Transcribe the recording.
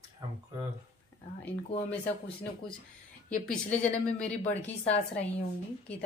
हमको इनको हमेशा कुछ न कुछ, ये पिछले जन्म में मेरी बड़की सास रही होंगी कि।